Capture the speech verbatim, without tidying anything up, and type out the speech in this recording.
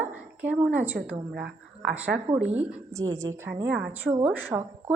কেমন আছো তোমরা? আশা করি যে যেখানে আছো সকল।